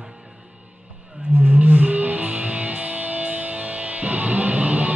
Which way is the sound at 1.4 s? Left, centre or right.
Right.